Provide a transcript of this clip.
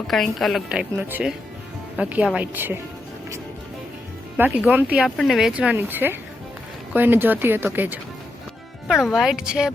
કંઈક અલગ ટાઈપનું છે. બાકી આ વ્હાઈટ છે. બાકી ગોમતી આપણને વેચવાની છે, કોઈને જોતી હોય તો કહેજો. પણ વ્હાઈટ છે.